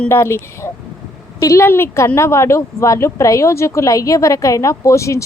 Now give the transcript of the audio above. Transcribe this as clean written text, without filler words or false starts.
ఉండాలి. పిల్లల్ని కన్నవాడు వాళ్ళు ప్రయోజకులు అయ్యే వరకైనా పోషించాలి.